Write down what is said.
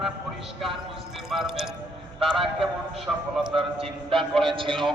পরিষ্কার বুঝতে পারবেন তারা কেমন সফলতার চিন্তা করেছিল।